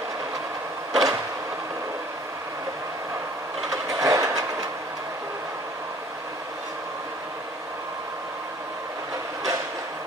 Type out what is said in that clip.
(no speech)